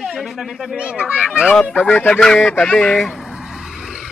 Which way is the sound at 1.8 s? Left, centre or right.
Left.